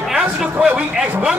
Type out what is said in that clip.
Answer the question. We asked one.